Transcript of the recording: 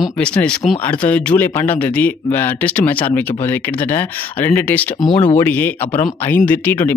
West இண்டீஸ்க்கும் அடுத்தது ஜூலை 12ஆம் தேதி டெஸ்ட் மேட்ச் ஆரம்பிக்க போகுது. கிட்டத்தட்ட 2 டெஸ்ட், 3 ஓடிஐ, அப்புறம் 5 T20.